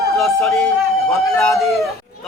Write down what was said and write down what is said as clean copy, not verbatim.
Sorry গোত্রাদি।